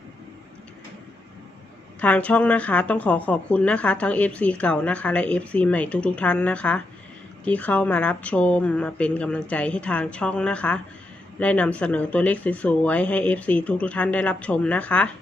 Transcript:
ทางช่องนะคะต้องขอขอบคุณนะคะทั้ง FC เก่านะคะและ FC ใหม่ทุกๆท่านนะคะ ที่เข้ามารับชมมาเป็นกำลังใจให้ทางช่องนะคะ ได้นำเสนอตัวเลขสวยๆให้ FC ทุกๆท่านได้รับชมนะคะ